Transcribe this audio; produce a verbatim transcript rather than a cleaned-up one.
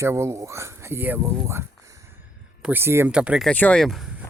Ця волога, є волога. Посіємо та прикачаємо.